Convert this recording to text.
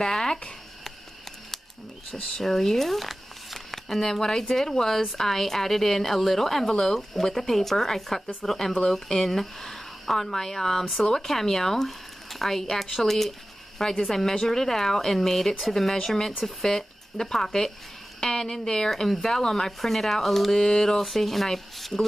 Back. Let me just show you. And then what I did was I added in a little envelope with the paper. I cut this little envelope in on my Silhouette Cameo. I actually, what I did is I measured it out and made it to the measurement to fit the pocket. And in there, in vellum, I printed out a little, see, and I glued